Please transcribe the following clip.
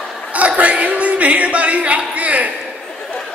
Oh, great, you leave it here, buddy. I'm good.